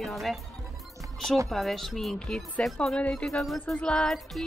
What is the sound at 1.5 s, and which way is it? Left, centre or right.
Speech, centre.